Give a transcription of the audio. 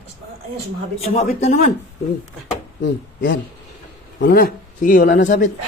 Ayan, sumabit na. Sumabit na naman. Yan. Ano na? Sige, wala na sabit.